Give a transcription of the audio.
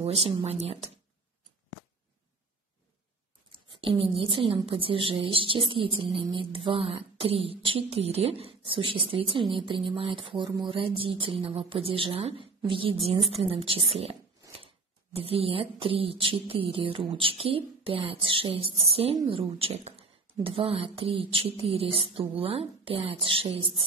8 монет. В именительном падеже с числительными 2, 3, 4 существительные принимают форму родительного падежа в единственном числе. 2, 3, 4 ручки, 5, 6, 7 ручек, 2, 3, 4 стула, 5, 6,